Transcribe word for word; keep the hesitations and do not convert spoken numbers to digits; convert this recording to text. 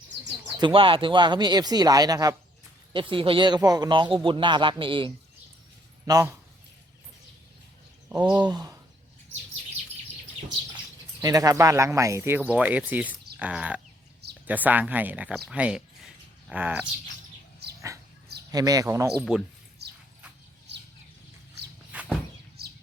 ถึงว่าถึงว่าเขามี FC หลายนะครับ FC เขาเยอะก็เพราะน้องอุ้มบุญน่ารักนี่เอง เนาะ โอ้ นี่นะครับ บ้านหลังใหม่ที่เขาบอกว่า FC อ่า จะสร้างให้นะครับ ให้ อ่า ให้แม่ของน้องอุ้มบุญ